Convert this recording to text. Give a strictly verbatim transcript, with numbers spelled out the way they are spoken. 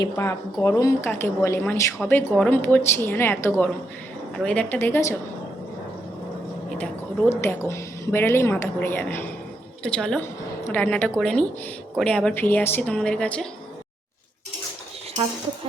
বাপ, গরম কাকে বলে, মানে সবে গরম পড়ছে যেন এত গরম। আর ওয়েদারটা দেখেছো? এ দেখো রোদ দেখো, বেরোলেই মাথা ঘুরে যাবে। তো চলো রান্নাটা করে নিই, করে আবার ফিরে আসছি তোমাদের কাছে। স্বাস্থ্য।